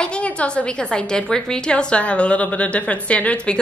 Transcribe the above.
I think it's also because I did work retail, so I have a little bit of different standards because